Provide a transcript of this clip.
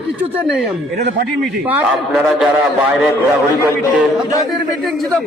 কিছুতে নেই আমি। এটা তো পার্টির মিটিং। আপনারা যারা বাইরে ঘোরাঘুরি করছেন, পার্টির মিটিং সেটা।